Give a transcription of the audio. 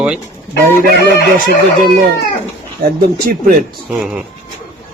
ভাই? ভাই, এটা আপনার দর্শকদের জন্য একদম চিপ রেট। হুম হুম।